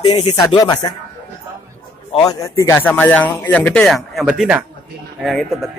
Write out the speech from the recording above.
Ini sisa dua Mas ya. Oh, tiga sama yang gede ya, yang betina. Yang itu betina.